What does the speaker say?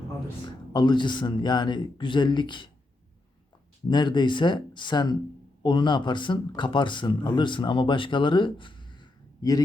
Alırsın. Alıcısın. Yani güzellik neredeyse sen onu ne yaparsın? Kaparsın, alırsın. Ama başkaları yeri